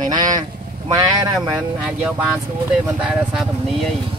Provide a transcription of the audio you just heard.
ណាខ្មែរណាមិនមែនអាចយកបានស្រួលទេប៉ុន្តែដោយសារទំនាយ។